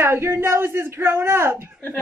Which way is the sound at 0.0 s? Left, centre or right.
Right.